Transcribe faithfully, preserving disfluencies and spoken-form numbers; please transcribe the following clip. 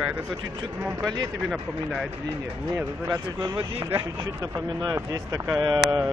Это чуть-чуть Монпелье тебе напоминает или нет? Нет, это чуть- Води, да? Чуть-чуть напоминает. Есть такая.